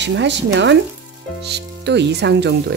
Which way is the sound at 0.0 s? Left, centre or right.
Right.